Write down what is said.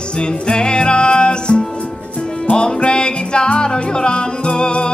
Enteras, hombre guitarra llorando.